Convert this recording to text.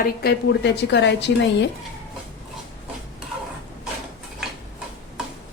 बारीक काही पूड त्याची करायची नाहीये.